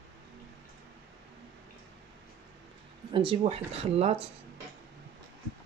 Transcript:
غنجيب واحد الخلاط.